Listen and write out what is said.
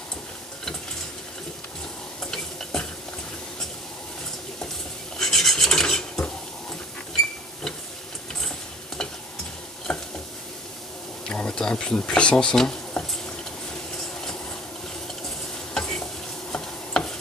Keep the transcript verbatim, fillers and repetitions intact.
On va mettre un peu de puissance, hein.